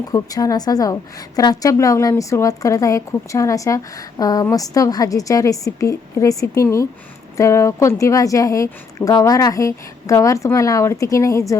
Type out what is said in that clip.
खूप छान असा जावो. तर आजच्या ब्लॉगला मी सुरुवात करत आहे खूप छान अशा मस्त भाजीच्या रेसिपीनी. तर कोणती भाजी आहे? गवार आहे. गवार तुम्हाला आवडते की नाही?